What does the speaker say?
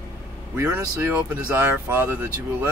We earnestly hope and desire, Father, that you will let